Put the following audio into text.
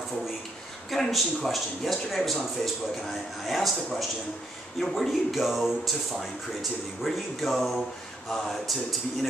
Week. I've got an interesting question. Yesterday I was on Facebook and I asked the question, you know, where do you go to find creativity? Where do you go to be innovative?